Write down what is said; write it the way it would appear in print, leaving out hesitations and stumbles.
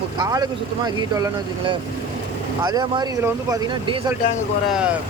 காலுக்கு சுத்தமாக ஹீட் வரலன்னு வச்சுங்களேன். அதே மாதிரி இதில் வந்து பார்த்தீங்கன்னா டீசல் டேங்குக்கு வர.